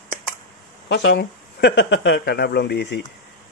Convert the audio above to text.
Kosong. Karena belum diisi.